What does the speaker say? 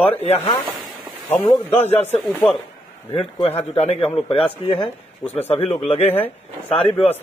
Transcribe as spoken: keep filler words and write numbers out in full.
और यहाँ हम लोग दस हजार से ऊपर भीड़ को यहाँ जुटाने के हम लोग प्रयास किए हैं, उसमें सभी लोग लगे हैं, सारी व्यवस्था।